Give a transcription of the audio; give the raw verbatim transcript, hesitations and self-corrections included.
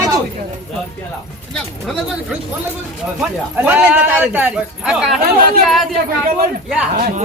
Phone લઈને જતા રહે. આ કાર્ટૂન માંથી આયા છે, કાર્ટૂન. યા.